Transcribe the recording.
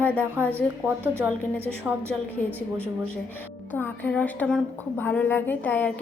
দেখো আজকে কত জল কিনেছে, সব জল খেয়েছি বসে বসে। তো আখের রসটা আমার খুব ভালো লাগে, তাই আর কি।